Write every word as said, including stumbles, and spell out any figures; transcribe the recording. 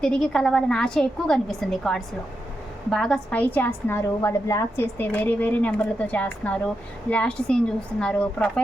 తిరిగి కలవాలని ఆశ ఎక్కువ కనిపిస్తుంది కార్డ్స్లో. బాగా స్పై చేస్తున్నారు వాళ్ళు. బ్లాక్ చేస్తే వేరే వేరే నెంబర్లతో చేస్తున్నారు, లాస్ట్ సీన్ చూస్తున్నారు, ప్రొఫైల్.